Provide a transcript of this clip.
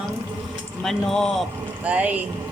Manok. Kay.